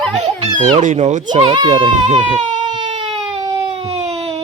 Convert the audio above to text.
હોળીનો ઉત્સવ અત્યારે.